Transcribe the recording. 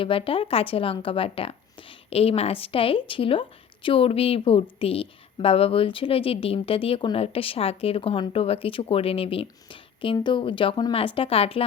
বাটা আর কাঁচা লঙ্কা বাটা। এই মাছটাই ছিল চর্বি ভর্তি। বাবা বলছিল যে ডিমটা দিয়ে কোনো একটা শাকের ঘন্ট বা কিছু করে নিবি, কিন্তু যখন মাছটা কাটলাম।